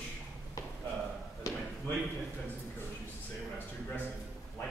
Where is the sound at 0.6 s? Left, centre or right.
Left.